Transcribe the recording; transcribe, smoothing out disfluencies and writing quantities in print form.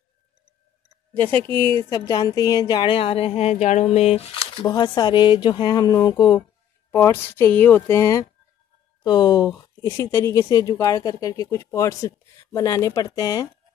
जैसे कि सब जानते ही हैं, जाड़े आ रहे हैं, जाड़ों में बहुत सारे जो हैं हम लोगों को पॉट्स चाहिए होते हैं, तो इसी तरीके से जुगाड़ कर करके कुछ पॉट्स बनाने पड़ते हैं।